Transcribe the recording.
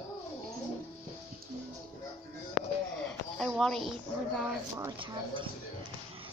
I want to eat one, but I can't.